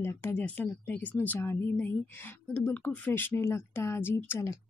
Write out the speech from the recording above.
लगता है, जैसा लगता है कि इसमें जान ही नहीं, मतलब बिल्कुल फ्रेश नहीं लगता, अजीब सा लगता।